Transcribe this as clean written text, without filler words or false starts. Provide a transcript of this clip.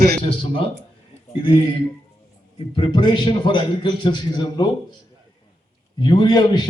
చేస్తున్నా. ఇది ఈ preparation for agriculture సీజన్లో యూరియా విషయం.